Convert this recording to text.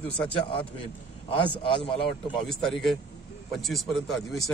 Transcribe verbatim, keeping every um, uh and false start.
दिवसाच्या आत होईल. आज आज मला वाटतं बावीस तारीख आहे, पंचवीस पर्यंत अधिवेशन.